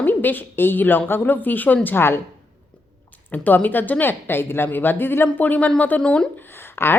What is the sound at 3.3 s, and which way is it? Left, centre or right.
Speech, left.